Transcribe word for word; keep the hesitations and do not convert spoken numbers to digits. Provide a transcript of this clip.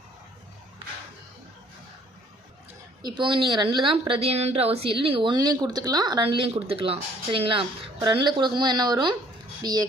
இப்போ நீங்கள் ரெண்டில் தான் பிரதியிடணுன்ற அவசியம் இல்லை. நீங்கள் ஒன்றுலேயும் கொடுத்துக்கலாம், ரெண்டுலேயும் கொடுத்துக்கலாம், சரிங்களா? இப்போ ரெண்டில் கொடுக்கும்போது என்ன வரும்? பி.